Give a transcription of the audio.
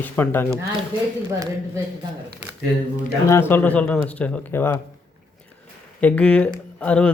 பண்ணிட்டாங்க. 4 பேச்சுக்கு பாரு, 2 பேச்சு தான் கிடக்கு. நான் சொல்கிறேன் ஃபஸ்ட்டு, ஓகேவா? எக்கு 60.